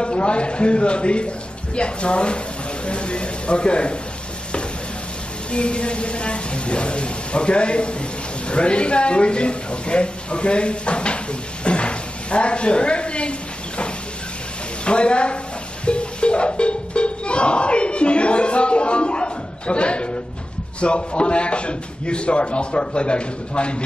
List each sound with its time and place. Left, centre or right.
0.0 s a man's voice: left
5.5 s a man's voice: left
11.6 s a sound: left
14.9 s a man's voice: left
15.8 s music: left
20.8 s a man's voice: left